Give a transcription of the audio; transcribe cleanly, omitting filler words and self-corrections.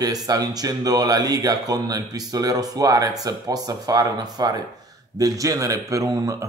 Che sta vincendo la Liga con il pistolero Suarez possa fare un affare del genere per un